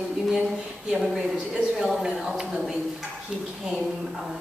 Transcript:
Union. He emigrated to Israel, and then ultimately he came